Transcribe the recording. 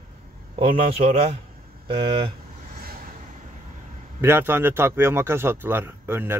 Ondan sonra birer tane de takviye makas attılar önlere.